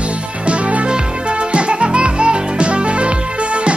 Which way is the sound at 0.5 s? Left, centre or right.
Right.